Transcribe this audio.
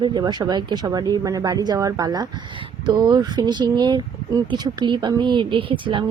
এবার সবাইকে সবারই মানে বাড়ি যাওয়ার পালা। তো ফিনিশিংয়ে কিছু ক্লিপ আমি রেখেছিলাম।